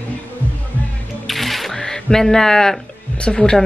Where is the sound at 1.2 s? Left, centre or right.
Centre.